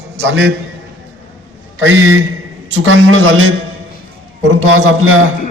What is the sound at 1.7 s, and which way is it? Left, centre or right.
A man's voice, right.